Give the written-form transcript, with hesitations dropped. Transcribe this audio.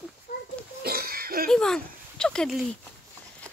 Mi van? Csokedli!